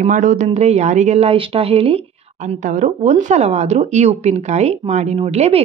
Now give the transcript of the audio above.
ಮಾಡೋದಂದರೆ ಯಾರಿಗೆಲ್ಲ ಇಷ್ಟ ಹೇಳಿ? ಅಂಥವರು ಒಂದು ಸಲವಾದರೂ ಈ ಉಪ್ಪಿನಕಾಯಿ ಮಾಡಿ ನೋಡಲೇಬೇಕು.